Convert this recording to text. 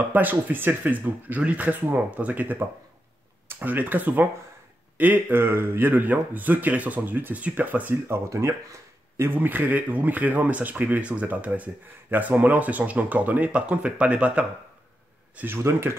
Page officielle Facebook. Je lis très souvent, ne vous inquiétez pas. Je lis très souvent. Et il y a le lien, TheKerry78, c'est super facile à retenir. Et vous m'écrirez en message privé si vous êtes intéressé. Et à ce moment-là, on s'échange nos coordonnées. Par contre, faites pas les bâtards. Si je vous donne quelque